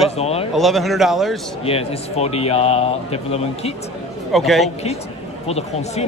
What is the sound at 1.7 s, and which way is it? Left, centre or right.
Speech, centre.